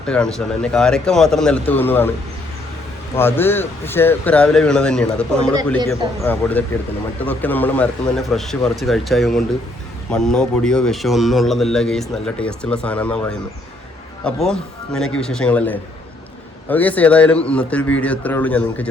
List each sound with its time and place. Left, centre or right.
0.0 s a man's voice: centre
3.2 s a man's voice: centre
14.3 s a man's voice: centre